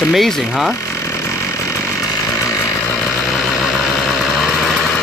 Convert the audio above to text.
Amazing, huh?